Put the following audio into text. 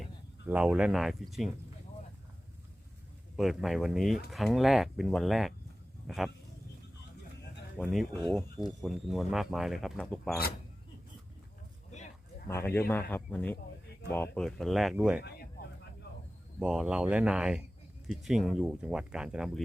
เราและนายฟิชชิ่ง เปิดใหม่วันนี้ครั้งแรกเป็นวันแรก นะครับ วันนี้โอ้โหผู้คนจำนวนมากมายเลยครับ นักตกปลา มากันเยอะมากครับ วันนี้บ่อเปิดวันแรกด้วย บ่อเราและนายฟิชชิ่งอยู่จังหวัดกาญจนบุรี